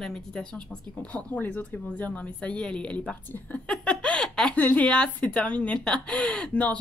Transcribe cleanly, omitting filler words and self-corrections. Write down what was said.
La méditation, je pense qu'ils comprendront. Les autres, ils vont se dire non mais ça y est, elle est partie. Léa, c'est terminé là. Non, je